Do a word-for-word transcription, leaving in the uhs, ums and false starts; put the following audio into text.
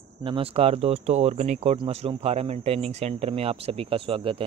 नमस्कार दोस्तों, organic cot mushroom farm and training centre में आप सभी का स्वागत है।